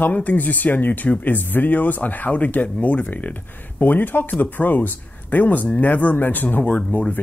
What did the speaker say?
Common things you see on YouTube is videos on how to get motivated. But when you talk to the pros, they almost never mention the word motivated.